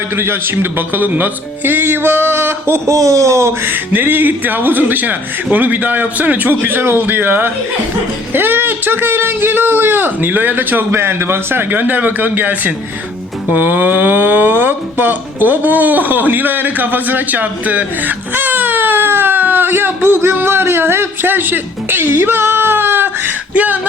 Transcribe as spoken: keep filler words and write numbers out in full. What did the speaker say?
Kaydıracağız şimdi, bakalım nasıl. Eyvah! Hoho! Nereye gitti, havuzun dışına? Onu bir daha yapsana, çok güzel oldu ya. Evet, çok eğlenceli oluyor. Niloya da çok beğendi, baksana, gönder bakalım gelsin. Hoppa! Obo! Niloya'nın kafasına çarptı. Aa, ya bugün var ya hep her şey. Eyvah! Ya.